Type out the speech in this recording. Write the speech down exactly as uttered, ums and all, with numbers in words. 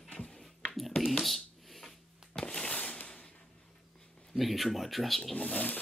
Now these, making sure my address wasn't on there.